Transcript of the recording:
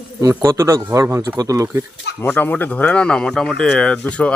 মানে কতটা ঘর ভাঙছে, কত লোকের? মোটামুটি ধরে না, মোটামুটি 200।